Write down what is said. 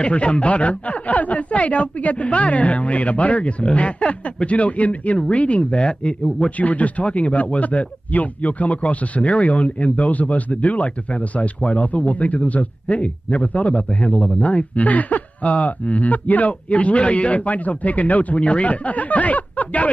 For some butter. I was going to say, don't forget the butter. Yeah, I'm going to get a butter, get some cat. But, you know, in reading that, what you were just talking about was that you'll come across a scenario, and those of us that do like to fantasize quite often will think to themselves, hey, never thought about the handle of a knife. Mm-hmm. You know, it really does. You find yourself taking notes when you read it. Hey, got